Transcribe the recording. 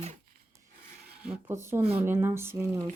Ну, подсунули нам свинью.